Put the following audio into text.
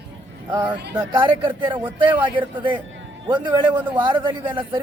ಕಾರ್ಯಕರ್ತೆಯರ ಒತ್ತಾಯವಾಗಿರುತ್ತದೆ. ಒಂದು ವೇಳೆ ಒಂದು ವಾರದಲ್ಲಿ ಇವೆಲ್ಲ ಸರಿ.